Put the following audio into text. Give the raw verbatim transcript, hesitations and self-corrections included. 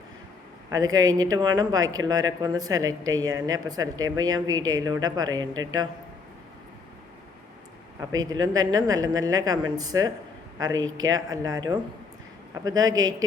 അത് കഴിഞ്ഞിട്ട് വേണം ബാക്കിയുള്ളവരൊക്കെ ഒന്ന് സെലക്ട് ചെയ്യാൻ. അപ്പോൾ സെലക്ട് ചെയ്യുമ്പോൾ ഞാൻ വീഡിയോയിലൂടെ പറയുന്നുണ്ട് കേട്ടോ. അപ്പോൾ ഇതിലും തന്നെ നല്ല നല്ല കമൻസ് അറിയിക്കുക എല്ലാവരും. അപ്പോൾ ഇതാ ഗേറ്റ്.